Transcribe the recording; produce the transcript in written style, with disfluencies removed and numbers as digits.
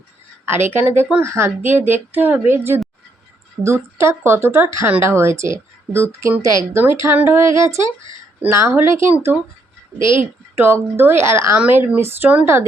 আর এখানে দেখুন, হাত দিয়ে দেখতে হবে যে দুধটা কতটা ঠান্ডা হয়েছে। দুধ কিন্তু একদমই ঠান্ডা হয়ে গেছে, না হলে কিন্তু এই টক দই আর আমের মিশ্রণটা।